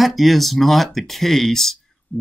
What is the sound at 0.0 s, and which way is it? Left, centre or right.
Speech, centre.